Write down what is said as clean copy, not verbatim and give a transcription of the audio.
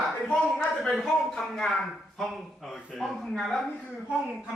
เป็นห้องน่าจะเป็นห้องทำงาน ห้องโอเค ห้องทำงานแล้วนี่คือห้องทำ